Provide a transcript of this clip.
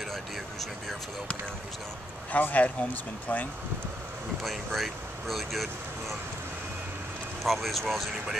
Good idea who's going to be here for the opener and who's not. How had Holmes been playing? Been playing great, really good. Probably as well as anybody.